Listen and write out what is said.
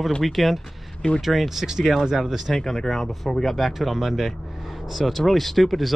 Over the weekend, he would drain 60 gallons out of this tank on the ground before we got back to it on Monday. So it's a really stupid design.